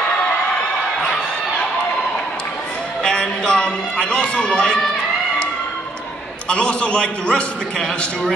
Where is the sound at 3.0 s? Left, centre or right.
Centre.